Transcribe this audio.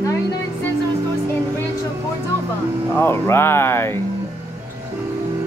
99 cents on stores in Rancho Cordova. All right.